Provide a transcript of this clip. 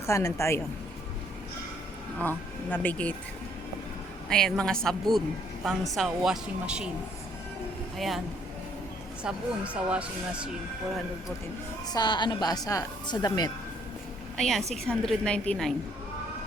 Kanan tayo. Oh, navigate. Ayan, mga sabon pang sa washing machine. Ayan. Sabon sa washing machine, 414. Sa ano ba? Sa damit. Ayan, 699.